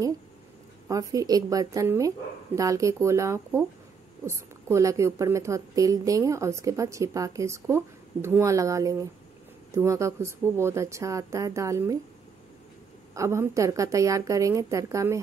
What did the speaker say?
और फिर एक बर्तन में डाल के कोला को उस कोला के ऊपर में थोड़ा तेल देंगे और उसके बाद छिपा के इसको धुआं लगा लेंगे। धुआं का खुशबू बहुत अच्छा आता है दाल में। अब हम तड़का तैयार करेंगे। तड़का में।